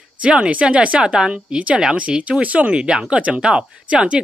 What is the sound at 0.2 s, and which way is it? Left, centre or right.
Speech, right.